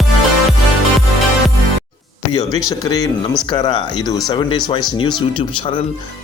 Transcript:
ಪ್ರಿಯ ವೀಕ್ಷಕರೇ, ನಮಸ್ಕಾರ. ಇದು 7 Days Voice News YouTube channel.